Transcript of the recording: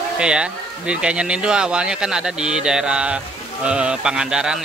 Oke ya, Green Canyon itu awalnya kan ada di daerah Pangandaran.